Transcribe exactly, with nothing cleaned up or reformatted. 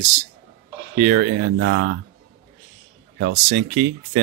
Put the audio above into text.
Here in uh, Helsinki, Finland.